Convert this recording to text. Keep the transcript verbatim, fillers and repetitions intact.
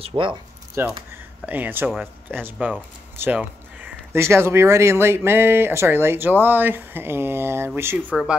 Well. So, and so has Bo. So these guys will be ready in late May, or sorry, late July, and we shoot for about